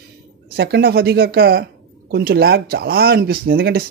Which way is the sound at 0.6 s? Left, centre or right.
Right.